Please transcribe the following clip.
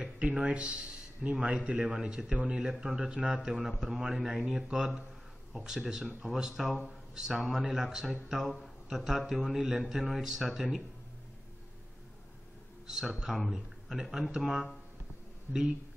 એક્ટિનોઇડ્સની માહિતી લેવાની છે. તેઓની ઇલેક્ટ્રોન રચના, તેઓના પરમાણુના આયનીય કદ, ઓક્સિડેશન અવસ્થાઓ, સામાન્ય લાક્ષણિકતાઓ તથા તેઓની લેન્થેનોઇડ્સ સાથેની સરખામણી અને અંતમાં ડી.